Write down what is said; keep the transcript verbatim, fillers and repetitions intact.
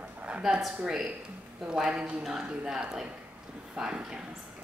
That's great, but why did you not do that like five counts ago?